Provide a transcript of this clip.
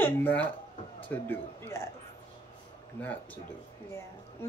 Not to do. Yes. Not to do. Yeah.